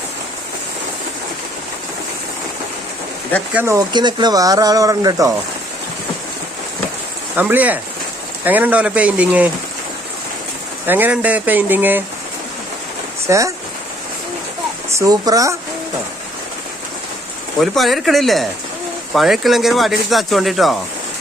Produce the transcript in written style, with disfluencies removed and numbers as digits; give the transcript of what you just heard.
ഇതൊക്കെ നോക്കി നിക്കണ വേറെ ആളവിടെ ഉണ്ട് കേട്ടോ. അമ്പിളിയെ, എങ്ങനെയുണ്ടല്ലോ പെയിന്റിങ്? എങ്ങനെയുണ്ട് പെയിന്റിങ്? സൂപ്പറാ. ഒരു പണിയെടുക്കണില്ലേ? പണിയെടുക്കണമെങ്കിൽ വടിയെടുത്ത് തച്ചോണ്ടിട്ടോ.